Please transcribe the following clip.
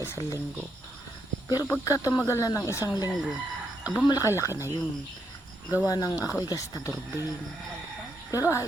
Isang linggo. Pero pagka tumagal na ng isang linggo, aba malaki-laki na yun. Gawa ng ako ay gastador din. Pero ay,